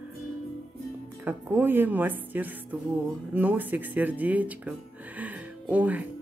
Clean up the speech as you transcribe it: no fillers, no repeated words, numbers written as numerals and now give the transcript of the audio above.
Какое мастерство! Носик сердечком. Ой,